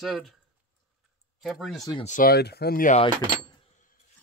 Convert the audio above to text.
Said, can't bring this thing inside. And yeah, I could.